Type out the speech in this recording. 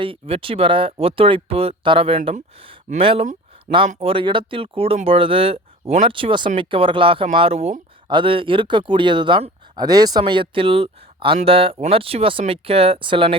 வெற்றி பெற ஒத்துழைப்பு தர வேண்டும். மேலும் நாம் ஒரு இடத்தில் கூடும் பொழுது உணர்ச்சி வசம் மிக்கவர்களாக மாறுவோம். அது இருக்கக்கூடியது தான். அதே சமயத்தில் அந்த உணர்ச்சி வசமிக்க சில.